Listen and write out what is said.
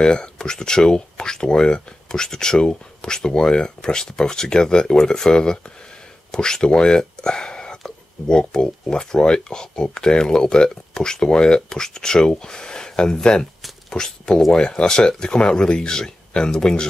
Push the tool, push the wire, push the tool, push the wire, press the both together. It went a bit further. Push the wire, Wogble left, right, up, down a little bit, push the wire, push the tool, and then pull the wire. That's it. They come out really easy, and the wings